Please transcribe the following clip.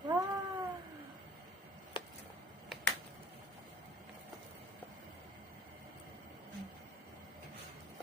Wow.